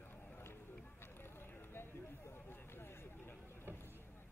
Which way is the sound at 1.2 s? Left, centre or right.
Left.